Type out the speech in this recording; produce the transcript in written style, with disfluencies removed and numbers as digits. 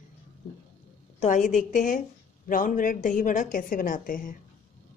तो आइए देखते हैं ब्राउन ब्रेड दही वड़ा कैसे बनाते हैं।